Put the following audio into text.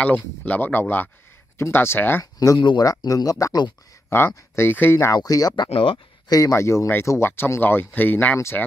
Luôn là bắt đầu là chúng ta sẽ ngưng luôn rồi đó, ngưng ốp đất luôn. Đó, thì khi nào khi ốp đất nữa, khi mà vườn này thu hoạch xong rồi thì Nam sẽ.